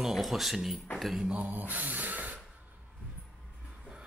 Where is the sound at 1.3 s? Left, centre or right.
Right.